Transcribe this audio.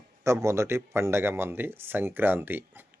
మొట్టమొదటి పండగ మంది సంక్రాంతి.